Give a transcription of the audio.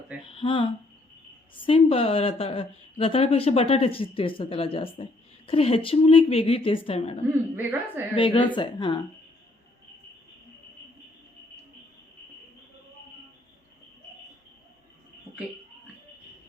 हां, सेम रताळ्यापेक्षा बटाट्याची टेस्ट त्याला जास्त आहे. खरं ह्याची मुलं एक वेगळी टेस्ट आहे मॅडम. वेगळंच आहे. वेगळंच आहे हां. ओके.